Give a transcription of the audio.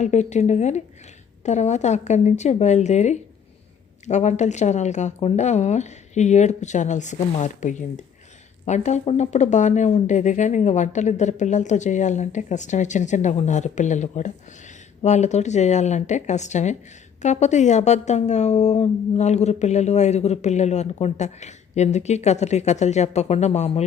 పెట్టిండు. కానీ తర్వాత అక్కడి నుంచి బయలుదేరి ఆ వంటల ఛానల్ కాకుండా ఈ ఏడుపు ఛానల్స్గా మారిపోయింది. వంటలు ఉన్నప్పుడు బాగానే ఉండేది, కానీ ఇంకా వంటలు ఇద్దరు పిల్లలతో చేయాలంటే కష్టమే. చిన్న చిన్నగా ఉన్నారు పిల్లలు కూడా, వాళ్ళతోటి చేయాలంటే కష్టమే. కాకపోతే ఈ అబద్ధంగా నలుగురు పిల్లలు ఐదుగురు పిల్లలు అనుకుంటా ఎందుకు ఈ కథలు చెప్పకుండా మామూలు.